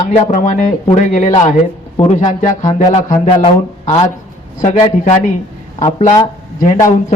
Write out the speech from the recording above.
चांगल्याप्रमाणे पुढे गेलेला आहे. पुरुषांच्या खांद्याला खांद्या लावून आज सगळ्या ठिकाणी आपला झेंडा उंच.